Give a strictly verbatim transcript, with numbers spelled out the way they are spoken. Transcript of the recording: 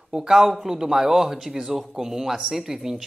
O cálculo do maior divisor comum a cento e vinte.